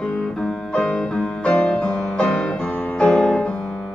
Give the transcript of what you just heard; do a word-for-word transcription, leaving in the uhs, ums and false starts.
(no speech)